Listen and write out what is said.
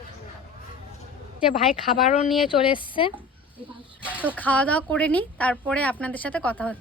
যে ভাই খাবারও নিয়ে চলে এসছে, তো খাওয়া দাওয়া করে নিই, তারপরে আপনাদের সাথে কথা হচ্ছে।